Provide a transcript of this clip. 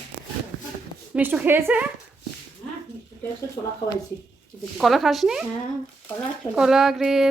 মিষ্টু খেয়েছে? হ্যাঁ, ছোলা খাওয়াইছি। কলা খাসনি? হ্যাঁ, কলা। কলা, গ্রেপ।